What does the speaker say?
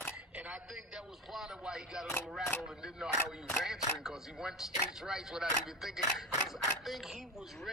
And I think that was part of why he got a little rattled and didn't know how he was answering, because he went eight strikes without even thinking. Because I think he was ready.